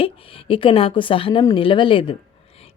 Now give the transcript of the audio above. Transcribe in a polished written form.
ఇక నాకు సహనం నిలవలేదు.